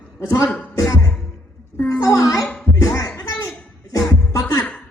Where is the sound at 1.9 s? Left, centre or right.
Left.